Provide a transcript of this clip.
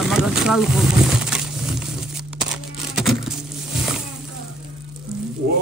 მაგას გალღობა.